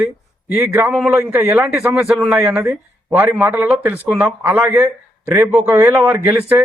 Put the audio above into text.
ఈ గ్రామంలో ఇంకా ఎలాంటి సమస్యలు ఉన్నాయి అన్నది వారి మాటలలో తెలుసుకుందాం. అలాగే రేపు ఒకవేళ వారు గెలిస్తే.